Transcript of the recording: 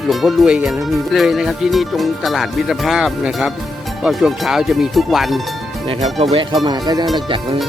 หลวงพ่อรวยกันนะมีเลยนะครับ ที่นี่ตรงตลาดมิตรภาพนะครับ ก็ช่วงเช้าจะมีทุกวันนะครับ ก็แวะเข้ามาก็ได้จากนั้น